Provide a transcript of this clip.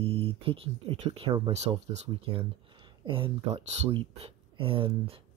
I took care of myself this weekend and got sleep and